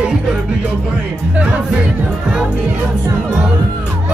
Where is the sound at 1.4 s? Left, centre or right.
Centre.